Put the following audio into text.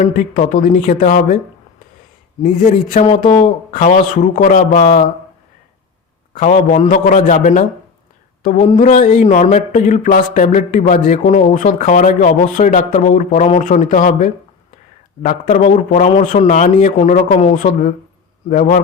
ঠিক ততদিনই খেতে হবে। নিজের ইচ্ছা মতো খাওয়া শুরু করা বা খাওয়া বন্ধ করা যাবে না। তো বন্ধুরা, এই নরমেট্রোজিল প্লাস ট্যাবলেটটি বা যে কোনো ঔষধ খাওয়ার আগে অবশ্যই ডাক্তারবাবুর পরামর্শ নিতে হবে। ডাক্তারবাবুর পরামর্শ না নিয়ে কোনো রকম ঔষধ ব্যবহার।